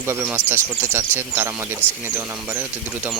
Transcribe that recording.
ভাবে মাছ চাষ করতে চাচ্ছেন তারা আমাদের স্ক্রিনে দেওয়া নাম্বারে অতি দ্রুত।